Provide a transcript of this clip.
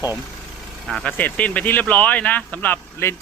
ผม ก็เสร็จสิ้นไปที่เรียบร้อยนะสำหรับเลน